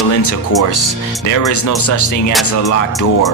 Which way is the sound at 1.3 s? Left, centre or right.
Left.